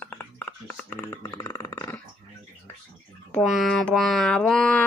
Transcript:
Just leave, maybe you can walk behind her or something. Blah, blah, blah.